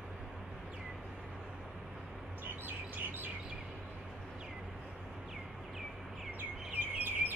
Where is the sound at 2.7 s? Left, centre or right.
Right.